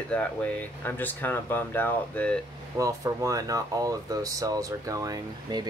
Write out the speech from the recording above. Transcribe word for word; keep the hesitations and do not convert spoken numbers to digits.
That way. I'm just kind of bummed out that, well, for one, not all of those cells are going. Maybe.